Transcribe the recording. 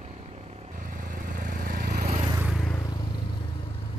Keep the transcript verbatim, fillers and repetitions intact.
(no speech)